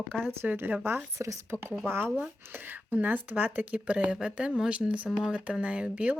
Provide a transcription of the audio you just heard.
Показую для вас, розпакувала. У нас два такі привиди. Можна замовити в неї в білому.